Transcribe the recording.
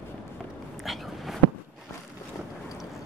아니고.